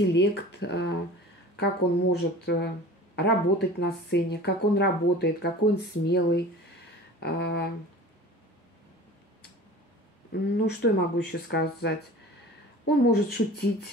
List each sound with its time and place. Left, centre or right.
0.1 s speech: left
10.3 s speech: left